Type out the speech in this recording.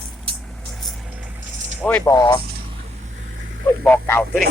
โอ้ยบ่อ โอ้ยบ่อเก่าตัวนี้